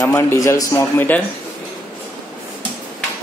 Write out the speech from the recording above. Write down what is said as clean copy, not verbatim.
Naman diesel smoke meter.